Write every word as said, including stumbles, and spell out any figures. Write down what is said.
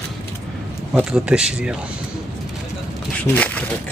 মাত্র তেইশ রিয়াল, খুব সুন্দর একটা ব্যাগ।